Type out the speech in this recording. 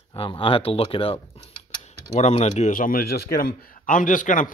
I'll have to look it up. What I'm going to do is I'm going to just get them. I'm just going to